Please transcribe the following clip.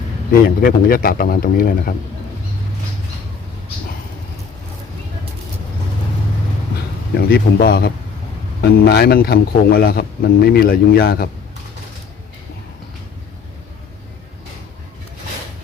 นี่อย่างตรงนี้ผมก็จะตัดประมาณตรงนี้เลยนะครับ อย่างที่ผมบอกครับ มันไม้มันทำโครงไว้แล้วครับ มันไม่มีอะไรยุ่งยากครับ